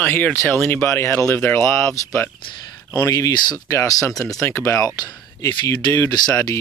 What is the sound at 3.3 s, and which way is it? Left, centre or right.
Speech, left.